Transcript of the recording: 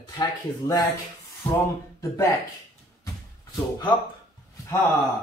Attack his leg from the back. So hop, ha.